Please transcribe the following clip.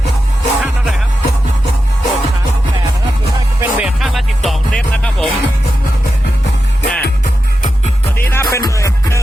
ข้างเท่าไหร่ครับ6 3 8นะครับส่วนมากจะเป็นเบสข้างละ12เซตนะครับผม ตัวนี้นะเป็นเบรก